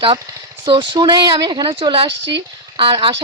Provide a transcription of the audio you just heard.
So শুনেই আমি এখানে চলে আসছি। আর আসা।